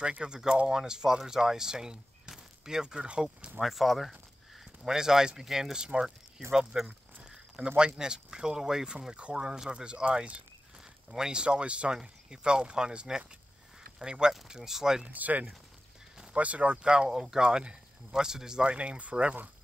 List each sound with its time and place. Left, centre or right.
0.2 s speech: centre
3.6 s speech: centre
4.8 s speech: centre
6.9 s a sound: right
7.6 s speech: right
9.1 s speech: right
14.5 s speech: centre
15.0 s speech: right
16.9 s speech: right
18.7 s speech: right